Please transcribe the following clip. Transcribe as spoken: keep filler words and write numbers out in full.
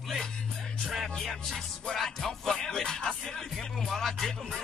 Lit. Trap, yeah, chicks is what I don't fuck with. I simply pimp 'em while I dip 'em.